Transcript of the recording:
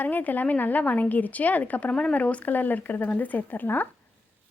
பாருங்கள், இது எல்லாமே நல்லா வணங்கிருச்சு. அதுக்கப்புறமா நம்ம ரோஸ் கலரில் இருக்கிறத வந்து சேர்த்துடலாம்.